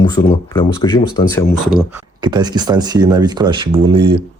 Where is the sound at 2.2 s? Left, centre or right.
Centre.